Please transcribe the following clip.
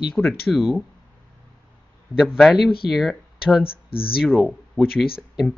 Equal to 2, the value here turns 0, which is